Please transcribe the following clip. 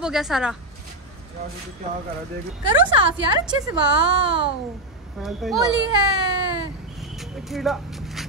हो गया सारा। क्या करा देख, करो साफ यार अच्छे से। वाओ होली है। कीड़ा।